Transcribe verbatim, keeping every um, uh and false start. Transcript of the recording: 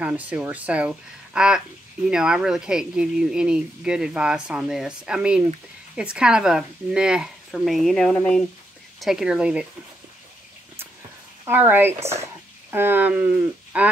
Connoisseur. So, I, you know, I really can't give you any good advice on this. I mean, it's kind of a meh for me, you know what I mean? Take it or leave it. All right. Um, I